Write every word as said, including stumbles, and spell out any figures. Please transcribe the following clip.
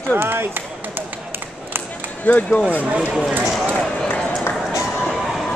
Nice. Good going, good going.